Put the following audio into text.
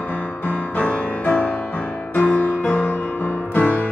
(no speech)